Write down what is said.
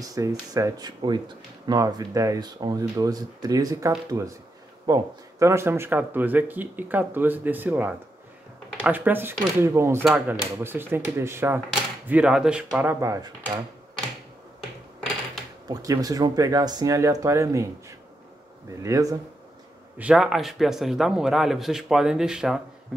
6, 7, 8, 9, 10, 11, 12, 13, 14. Bom, então nós temos 14 aqui e 14 desse lado. As peças que vocês vão usar, galera, vocês têm que deixar viradas para baixo, tá? Porque vocês vão pegar assim aleatoriamente, beleza? Já as peças da muralha, vocês podem deixar